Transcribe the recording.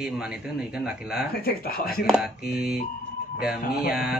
Man itu menunjukkan laki-laki. Damian.